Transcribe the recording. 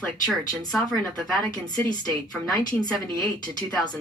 Church and sovereign of the Vatican City State from 1978 to 2000.